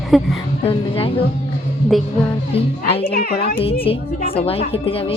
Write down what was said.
তো যাই হোক, দেখবে আর কি আয়োজন করা হয়েছে, সবাই খেতে যাবে।